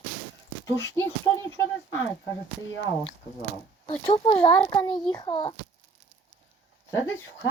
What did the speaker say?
Тож ніхто нічого не знає, каже, це Ява сказав. А чого пожарка не їхала? Це десь в